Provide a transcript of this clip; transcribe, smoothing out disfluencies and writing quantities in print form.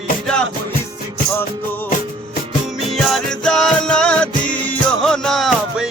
হইছি ক্ষত, তুমি আর জ্বালা দিও না।